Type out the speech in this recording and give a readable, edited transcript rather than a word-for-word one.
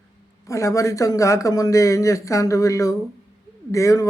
ఫలభరితం కాకముందే ఏం చేస్తాండ్రు వీళ్ళు? దేవుని.